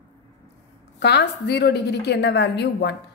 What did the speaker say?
Cos 0 டிகிரிக்கு என்ன value? 1.